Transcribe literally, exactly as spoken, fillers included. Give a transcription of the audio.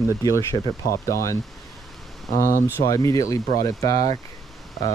The dealership, it popped on. Um, so I immediately brought it back.